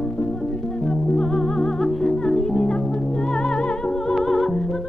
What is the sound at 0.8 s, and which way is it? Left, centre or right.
Music, left.